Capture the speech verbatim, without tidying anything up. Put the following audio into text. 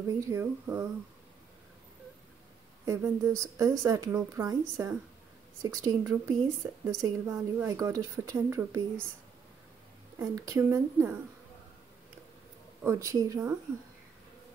Video. Uh, even this is at low price, uh, sixteen rupees the sale value. I got it for ten rupees. And cumin, uh, or jeera.